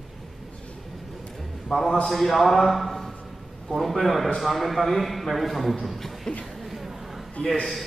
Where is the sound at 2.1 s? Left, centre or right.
Centre.